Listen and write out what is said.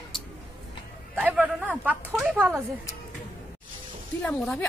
Tai para na pathor hi bhal ase. Tui la mota bi.